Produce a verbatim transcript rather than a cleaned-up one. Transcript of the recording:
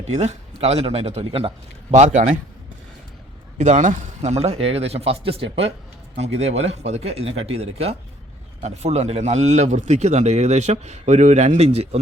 ചെയ്ത് കളഞ്ഞിട്ടുണ്ട് അതിന്റെ തൊലി. കണ്ട, ബാർക്കാണേ. ഇതാണ് നമ്മുടെ ഏകദേശം ഫസ്റ്റ് സ്റ്റെപ്പ്. നമുക്ക് ഇതേപോലെ പതുക്കെ ഇതിനെ കട്ട് ചെയ്തെടുക്കുക. ഫുൾ കണ്ടില്ലേ, നല്ല വൃത്തിക്ക് കണ്ട് ഏകദേശം ഒരു രണ്ടിഞ്ച്.